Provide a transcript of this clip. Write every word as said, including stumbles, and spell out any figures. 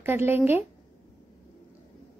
कर लेंगे।